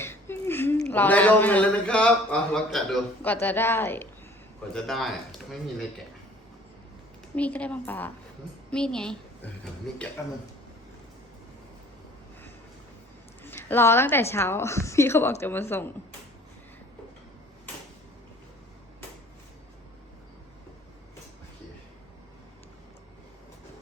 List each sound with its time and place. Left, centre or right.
0.0 s a woman's voice: centre
7.3 s a woman's voice: centre
13.4 s a woman's voice: centre